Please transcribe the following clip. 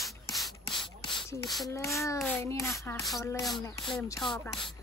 ฉีดไปเลยนี่นะคะเขาเริ่มเนี่ยเริ่มชอบละ